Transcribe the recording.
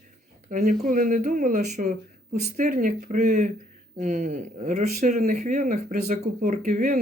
А ніколи не думала, що пустирник при розширених венах, при закупорці вен.